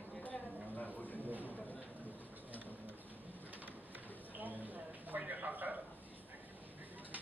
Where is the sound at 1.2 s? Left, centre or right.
Right.